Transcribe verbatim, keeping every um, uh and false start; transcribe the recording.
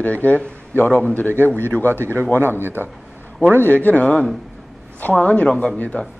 에게 여러분들에게 위로가 되기를 원합니다. 오늘 얘기는 상황은 이런 겁니다.